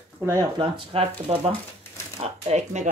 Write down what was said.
Kulay ablan çıkarttı babam. Ekmek.